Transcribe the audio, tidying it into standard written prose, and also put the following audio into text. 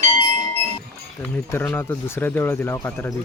तर मित्रांनो, आता दुसऱ्या देवळात दिला कात्रादेवी.